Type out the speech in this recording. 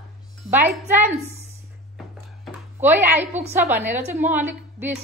By chance कोही आइपुग्छ भनेर चाहिँ म अलिक बेसी।